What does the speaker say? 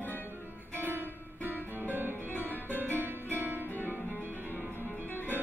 (no speech)